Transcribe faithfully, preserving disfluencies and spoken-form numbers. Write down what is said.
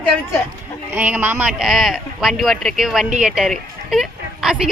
எங்கள் மாமாட்ட வண்டி ஓட்டுறதுக்கு வண்டி கேட்டார். அசிங்க.